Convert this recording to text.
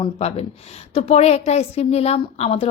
পাবেন। তো পরে একটা আইসক্রিম নিলাম। আমাদের।